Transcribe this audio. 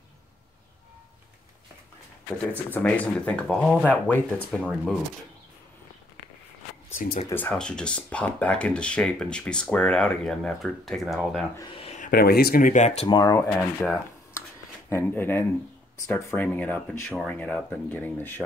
But it's amazing to think of all that weight that's been removed. It seems like this house should just pop back into shape and should be squared out again after taking that all down. But anyway, he's going to be back tomorrow and start framing it up and shoring it up and getting the shelf.